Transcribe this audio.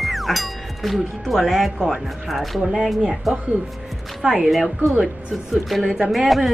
อ่ะมาดูที่ตัวแรกก่อนนะคะ ตัวแรกเนี่ยก็คือใส่แล้วเกิดสุดๆไปเลยจ้ะแม่